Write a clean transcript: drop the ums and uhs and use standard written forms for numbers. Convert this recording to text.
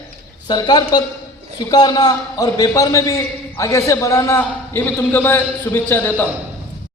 सरकार पद स्वीकारना और व्यापार में भी आगे से बढ़ाना, ये भी तुमको मैं शुभेच्छा देता हूँ।